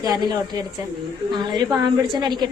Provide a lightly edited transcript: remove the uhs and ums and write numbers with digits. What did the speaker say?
കാരണം ലോട്ടറി അടിച്ച നാളെ ഒരു പാമ്പ് പിടിച്ചാൽ അടിക്കട്ടെ.